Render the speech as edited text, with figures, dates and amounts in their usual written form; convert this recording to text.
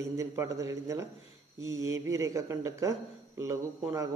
ಹಿಂದಿನ ಪಾಠದಲ್ಲಿ ಹೇಳಿದ್ನಲ್ಲ, ಈ AB ರೇಖಾಖಂಡಕ್ಕೆ ಲಘು ಕೋನ.